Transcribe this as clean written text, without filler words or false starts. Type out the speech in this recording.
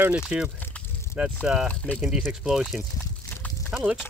In the tube that's making these explosions. Kind of looks